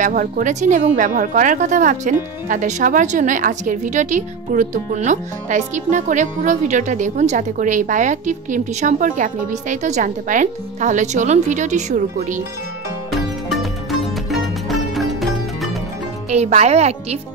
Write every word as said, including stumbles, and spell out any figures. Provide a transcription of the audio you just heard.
ব্যবহার করেছেন এবং ব্যবহার করার কথা ভাবছেন তাদের সবার জন্য আজকের ভিডিওটি গুরুত্বপূর্ণ। তাই স্কিপ না করে পুরো ভিডিওটা দেখুন, যাতে করে এই বায়োঅ্যাক্টিভ ক্রিমটি সম্পর্কে আপনি বিস্তারিত জানতে পারেন। তাহলে চলুন ভিডিওটি শুরু করি। এই বায়োঅ্যাক্টিভ